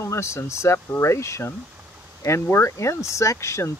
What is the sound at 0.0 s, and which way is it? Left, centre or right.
Speech, left.